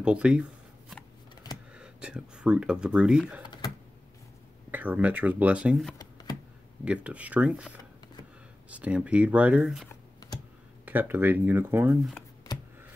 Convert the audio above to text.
Temple Thief, Fruit of the Rudy, Karametra's Blessing, Gift of Strength, Stampede Rider, Captivating Unicorn,